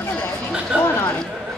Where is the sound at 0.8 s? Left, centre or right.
Left.